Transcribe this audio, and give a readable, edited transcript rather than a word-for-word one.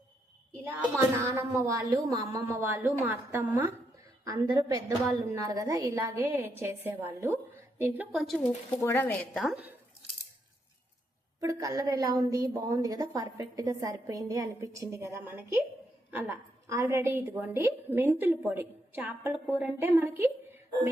ఇలా మా నానమ్మ వాళ్ళు, మా అమ్మమ్మ వాళ్ళు, మా అత్తమ్మ అందరూ పెద్దవాళ్ళు ఉన్నారు కదా, ఇలాగే చేసేవాళ్ళు. దీంట్లో కొంచెం ఉప్పు కూడా వేద్దాం. ఇప్పుడు కలర్ ఎలా ఉంది? బాగుంది కదా, పర్ఫెక్ట్గా సరిపోయింది అనిపించింది కదా మనకి. అలా ఆల్రెడీ ఇదిగోండి మెంతుల పొడి. చేపల కూర అంటే మనకి.